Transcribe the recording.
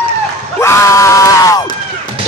Wow!